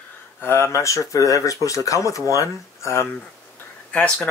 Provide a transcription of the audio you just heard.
I'm not sure if they're ever supposed to come with one. I'm asking